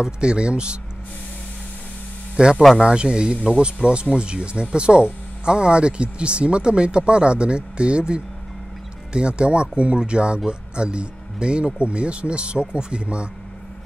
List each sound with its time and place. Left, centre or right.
0.0 s speech: right
2.4 s speech: right